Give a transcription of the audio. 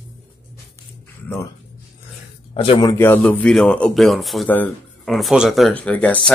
No. I just want to get a little video and update on the folks out there that got.